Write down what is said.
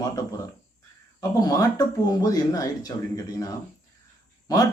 மாட்ட போகிறார். அப்போ மாட்ட போகும்போது என்ன ஆயிடுச்சு அப்படின்னு கேட்டிங்கன்னா, மாட்ட